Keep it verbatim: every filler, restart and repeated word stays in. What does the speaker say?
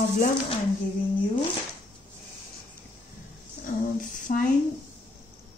Problem I am giving you. Uh, find.